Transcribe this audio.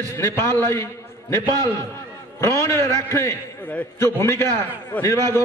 नेपाललाई नेपाल रहने र राख्ने जो भूमिका निर्वाह।